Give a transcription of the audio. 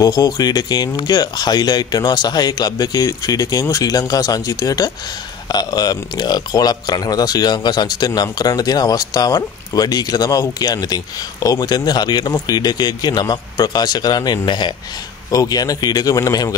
බොහෝ ක්‍රීඩකයින්ගේ හයිලයිට් වෙනවා සහ ඒ ක්ලබ් එකේ ක්‍රීඩකයින්ව ශ්‍රී ලංකා සංචිතයට කෝල් අප් කරන්න, එහෙම නැත්නම් ශ්‍රී ලංකා සංචිතයෙන් නම් කරන්න තියෙන අවස්ථාවන් වැඩි කියලා තමයි ඔහු කියන්නේ. ඉතින් ඔහු මෙතෙන්දී හරියටම ක්‍රීඩකයෙක්ගේ නමක් ප්‍රකාශ කරන්නේ නැහැ. ඔහු කියන්නේ ක්‍රීඩකයෝ මෙන්න මෙහෙම.